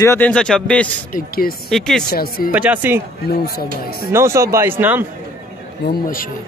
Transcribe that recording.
0326 21 21 85 922। 922। नाम? मोहम्मद।